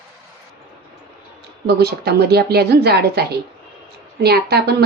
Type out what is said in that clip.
बघू शकता, मध्ये आपली अजून जाडच आहे. आणि आता आपण